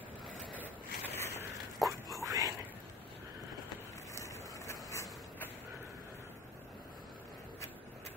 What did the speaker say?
Quit moving.